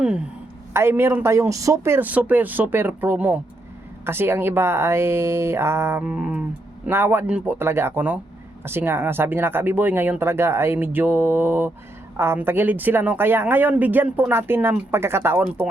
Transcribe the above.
Ay meron tayong super super super promo. Kasi ang iba ay naawa din po talaga ako, no? Kasi nga sabi nila, Kabiboy, ngayon talaga ay medyo tagilid sila, no? Kaya ngayon bigyan po natin ng pagkakataon po.